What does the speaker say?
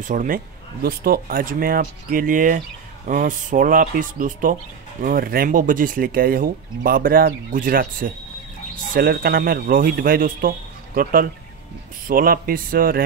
Episode में। दोस्तों आज मैं आपके लिए 16 पीस दोस्तों रेनबो बजीस लेके आया हूँ बाबरा गुजरात से। सेलर का नाम है रोहित भाई। दोस्तों टोटल 16 पीस।